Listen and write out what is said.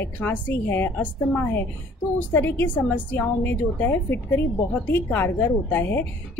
खांसी है, अस्थमा है, तो उस तरह की समस्याओं में जो होता है फिटकरी बहुत ही कारगर होता है।